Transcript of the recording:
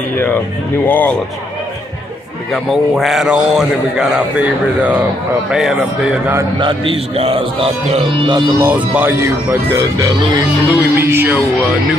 New Orleans. We got my old hat on, and we got our favorite band up there. Not these guys, not the Lost Bayou, but the Louis Michot New.